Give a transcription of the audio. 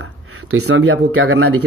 तो इसमें भी आपको क्या करना है, देखिए।